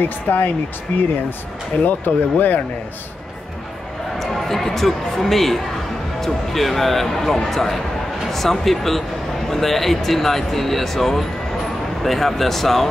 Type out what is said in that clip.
Takes time, experience, a lot of awareness. I think it took, for me, it took a long time. Some people, when they are 18, 19 years old, they have their sound.